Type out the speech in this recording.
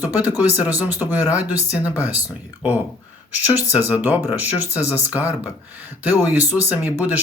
Вступити колись разом з тобою радості небесної. О, що ж це за добра, що ж це за скарби? Ти, о Ісусе мій, будеш.